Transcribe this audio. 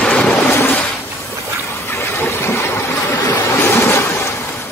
(no speech)